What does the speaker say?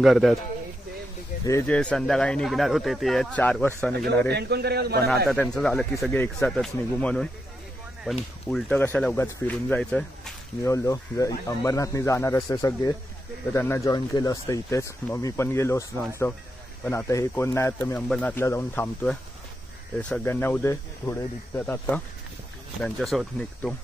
करतात. हे जे संध्याकाळी निघणार होते ते 4 वाजता निघणार आहे, पण आता त्यांचं झालं की सगळे एकसाथच निघू म्हणून. पण उलटं कशाला उगाच फिरून जायचंय. मी बोललो जर अंबरनाथनी जाणार असते सगळे तर त्यांना जॉईन केलं असतं इथेच, मग मी पण गेलो असतो नॉनस्टॉप. पण आता हे कोण नाही तर मी अंबरनाथला जाऊन थांबतोय. हे सगळ्यांना उद्या थोडे निघतात आता, त्यांच्यासोबत निघतो.